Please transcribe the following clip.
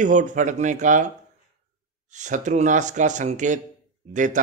होठ फड़कने का शत्रुनाश का संकेत देता।